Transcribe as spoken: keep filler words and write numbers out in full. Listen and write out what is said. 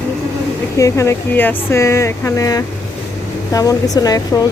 দেখি এখানে কি আছে। এখানে তেমন কিছু নাই। ফ্রোজেন।